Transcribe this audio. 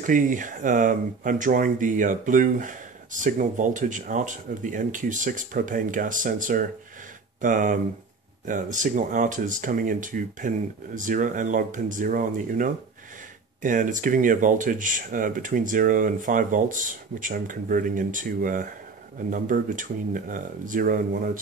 Basically, I'm drawing the blue signal voltage out of the MQ6 propane gas sensor. The signal out is coming into pin 0, analog pin 0 on the Uno, and it's giving me a voltage between 0 and 5 volts, which I'm converting into a number between 0 and